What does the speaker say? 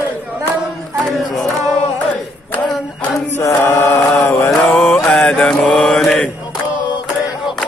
لن أنسى، لن أنسى ولو آدموني.